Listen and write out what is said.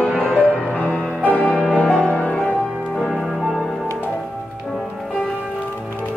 (no speech)